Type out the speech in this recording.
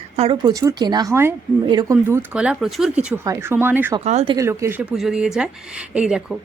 আরও প্রচুর কেনা হয়, এরকম দুধ কলা প্রচুর কিছু হয়। সমানে সকাল থেকে লোকে এসে পুজো দিয়ে যায়। এই দেখো।